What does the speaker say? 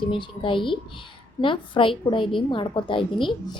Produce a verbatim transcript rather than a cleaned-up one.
ಹಸಿಮೆಣ್ಸಿನ್ಕಾಯಿನ fry ಕೂಡ ಇಲ್ಲಿ ಮಾಡ್ಕೊತಾ ಇದ್ದೀನಿ.